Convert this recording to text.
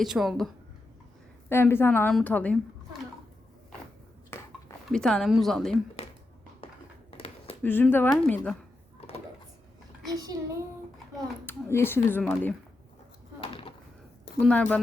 Geç oldu. Ben bir tane armut alayım. Tamam. Bir tane muz alayım. Üzüm de var mıydı? Evet. Yeşil mi? Mor mu? Yeşil üzüm alayım. Bunlar bana.